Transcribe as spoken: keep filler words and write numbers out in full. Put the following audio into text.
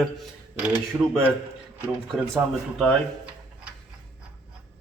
Śrubę, którą wkręcamy tutaj.